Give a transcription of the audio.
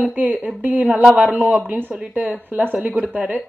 எனக்கு எப்படி நல்லா வரணும் அப்படின்னு சொல்லிட்டு ஃபுல்லாக சொல்லி கொடுத்தாரு.